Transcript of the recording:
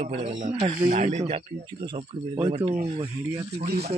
নাইলে যা ছিল সব। ওই তো হেঁড়িয়াতে গিয়ে তো।